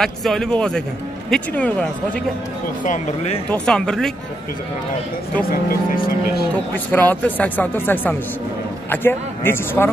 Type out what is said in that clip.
8 oylik bo'g'oz ekan. Necha nomer qo'yamiz, hoji aka? 91lik. 91lik. 946 84 85. 946 84 85. Aka, necha qorin?